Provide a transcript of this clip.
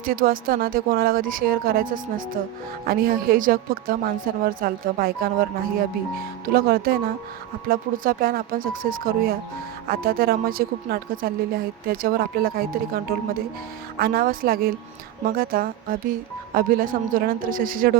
अस्तित्व असतं ना, ते कोणाला कधी शेअर करायचंच नसतं. आणि हे जग फक्त माणसांवर चालतं, बायकांवर नाही. अभि, तुला कळतंय ना? आपला पुढचा प्लॅन आपण सक्सेस करूया. आता त्या रमाचे खूप नाटकं चाललेली आहेत, त्याच्यावर आपल्याला काहीतरी कंट्रोलमध्ये आणावंच लागेल. मग आता अभिला समजवल्यानंतर शशीच्या.